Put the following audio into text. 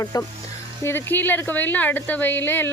மட்டும். இது கீழே இருக்க வெயில் அடுத்த வெயில்.